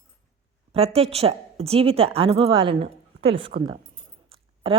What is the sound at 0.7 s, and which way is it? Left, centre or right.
A woman's voice, right.